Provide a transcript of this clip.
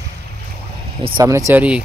सामने चरी।